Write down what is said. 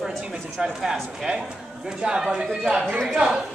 Our teammates and try to pass, okay? Good job, buddy. Good job. Here we go.